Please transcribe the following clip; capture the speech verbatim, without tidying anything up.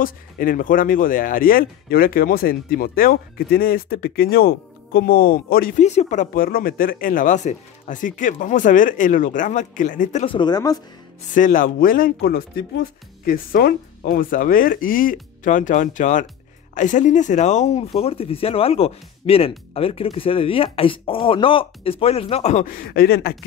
En el mejor amigo de Ariel. Y ahora que vemos en Timoteo, que tiene este pequeño como orificio para poderlo meter en la base. Así que vamos a ver el holograma, que la neta los hologramas se la vuelan con los tipos que son. Vamos a ver y chan, chan, chan. Esa línea será un fuego artificial o algo. Miren, a ver, quiero que sea de día. Ahí, oh, no, spoilers, no. Miren, aquí.